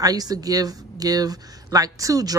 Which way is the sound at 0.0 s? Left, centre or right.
Right.